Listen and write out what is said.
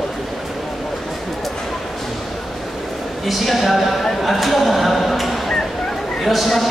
西方秋の花、広島県。